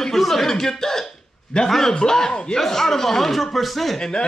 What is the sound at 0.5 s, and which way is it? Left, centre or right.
A man's voice, centre.